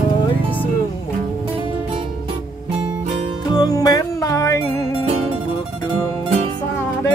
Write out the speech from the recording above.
Sương mù thương mến anh vượt đường xa.